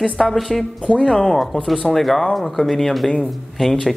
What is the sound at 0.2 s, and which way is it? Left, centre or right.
A man's voice, centre.